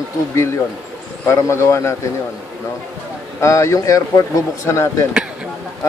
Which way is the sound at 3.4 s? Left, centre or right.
Left.